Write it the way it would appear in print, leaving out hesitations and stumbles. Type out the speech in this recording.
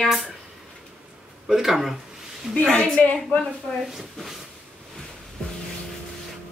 Where the camera? Behind there. Go look for it.